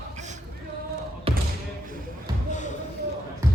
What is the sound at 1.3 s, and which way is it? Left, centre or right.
Basketball bounce, right.